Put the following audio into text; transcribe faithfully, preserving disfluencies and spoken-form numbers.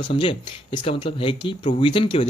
समझे? इसका मतलब है कि प्रोविजन की वजह।